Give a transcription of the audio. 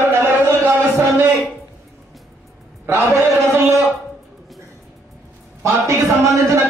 నెల రోజులు కావస్తుంది. రాబోయే రోజుల్లో పార్టీకి సంబంధించిన